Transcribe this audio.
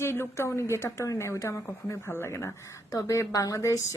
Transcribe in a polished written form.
যে লুকটা উনি, গেট আপটা উনি নেয়, ওইটা আমার কখনোই ভালো লাগে না। তবে বাংলাদেশ।